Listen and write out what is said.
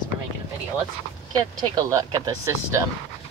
We're making a video. Let's take a look at the system.